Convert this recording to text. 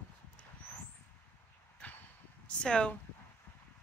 So.